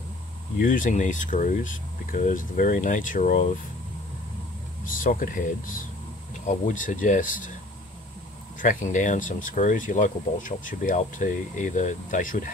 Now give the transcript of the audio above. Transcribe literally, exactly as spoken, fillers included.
Using these screws, because the very nature of socket heads, I would suggest tracking down some screws. Your local bolt shop should be able to, either they should